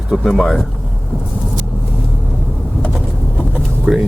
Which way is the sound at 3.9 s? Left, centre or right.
Centre.